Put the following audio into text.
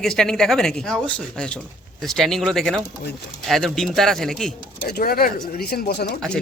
Standing দেখাবে নাকি? হ্যাঁ, অবশ্যই। আচ্ছা চলো, স্ট্যান্ডিংগুলো দেখে নাও। একদম ডিম তার আছে নাকি? এই জোড়াটা রিসেন্ট বসানো। আচ্ছা।